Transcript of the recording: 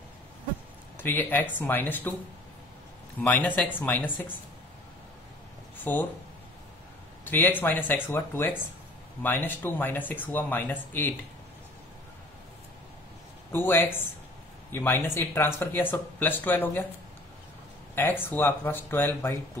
3x minus 2 minus x minus 6 4, 3x minus x हुआ 2x minus 2 minus 6 हुआ minus 8, 2x ये minus 8 transfer किया सो plus 12 हो गया, x हुआ आपके पास 12/2।